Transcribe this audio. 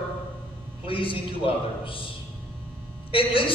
Pleasing to others. At least.